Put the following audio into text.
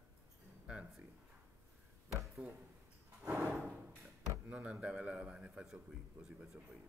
Anzi, ma tu non andare alla lavagna, faccio qui, così faccio prima.